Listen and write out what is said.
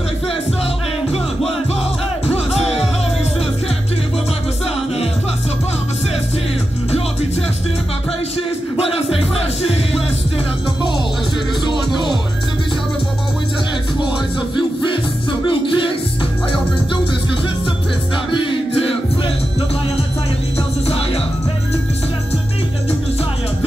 They fast up and run, 1, 4, run, holy sons, captain with my persona. Plus Obama says 10. Y'all be testing my patience, but I stay fresh in. Resting at the mall, I shit is on guard. To be shopping for my winter exploits, a few fists, some new kicks. I often do this cause it's a piss, not being dipped. Flip the flyer, attire, female desire. And you can step to me if you desire.